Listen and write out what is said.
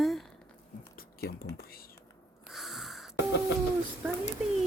두께 한번 보시죠. 오, 스파게티.